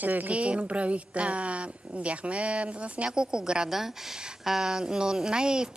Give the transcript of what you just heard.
Какво направихте? Бяхме в няколко града, но най-